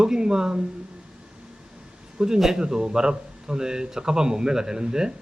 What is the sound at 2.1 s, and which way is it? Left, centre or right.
Speech, centre.